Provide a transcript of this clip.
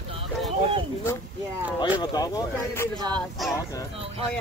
Yeah. Oh, you have a dog walker? Trying to be the boss. Oh, okay. Oh, yeah.